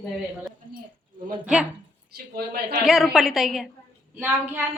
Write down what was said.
घ्या घ्या रुपाली ताई, घ्या. नाव घ्या.